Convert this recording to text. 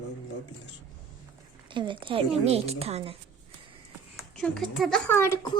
Kullanılabilir. Evet, her birine iki tane. Çünkü tadı harika.